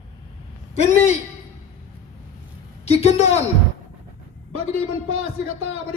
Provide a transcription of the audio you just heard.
Pynmih ki kyndon ba ki dei ban pass ïa kata, ba